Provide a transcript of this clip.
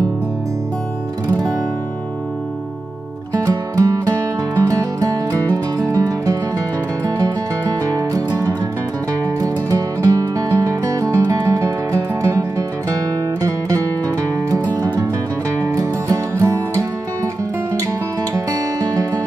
(no speech)